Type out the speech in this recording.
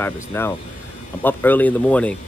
Now, I'm up early in the morning.